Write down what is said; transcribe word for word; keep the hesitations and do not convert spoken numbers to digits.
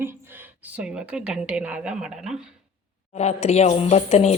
So ಇವಾಗ ಗಂಟೆ ನಾದ ಮಾಡೋಣ. ರಾತ್ರಿಯ ಒಂಬತ್ತನೇ.